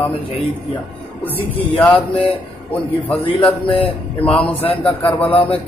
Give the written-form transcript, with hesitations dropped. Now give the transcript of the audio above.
में शहीद किया। उसी की याद में, उनकी फजीलत में, इमाम हुसैन का करबला में।